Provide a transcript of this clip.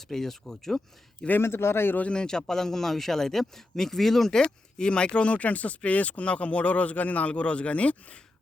Spray చేసుకోవచ్చు. ఇవే మిత్రులారా ఈరోజు నేను చెప్పాలనుకున్న విషయాలు. అయితే మీకు వీలుంటే ఈ మైక్రోన్యూట్రియంట్స్ స్ప్రే చేసుకున్న ఒక మూడో రోజు కానీ నాలుగో రోజు కానీ.